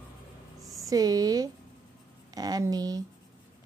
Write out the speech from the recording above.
Say any.